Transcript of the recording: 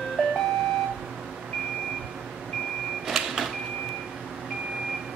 (no speech)